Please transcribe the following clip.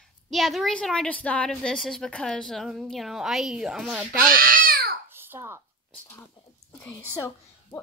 Yeah, the reason I just thought of this is because, you know, I'm about... Stop. Stop it. Okay, so,